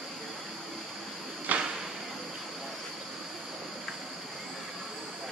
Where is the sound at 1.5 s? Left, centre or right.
Right.